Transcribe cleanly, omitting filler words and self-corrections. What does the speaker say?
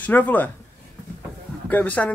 Snuffelen. Oké, we zijn in